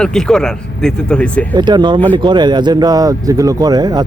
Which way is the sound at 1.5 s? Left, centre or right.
Centre.